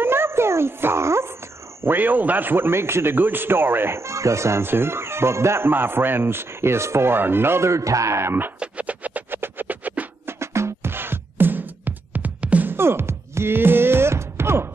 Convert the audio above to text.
Not very fast. Well, that's what makes it a good story, Gus answered. But that, my friends, is for another time. Yeah.